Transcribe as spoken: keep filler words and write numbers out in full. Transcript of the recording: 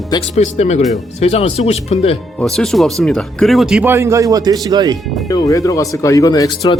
Deck space 때문에 그래요. 세 장을 쓰고 싶은데 어, 쓸 수가 없습니다. 그리고 디바인 가이와 대시 가이 왜 들어갔을까? 이거는 엑스트라.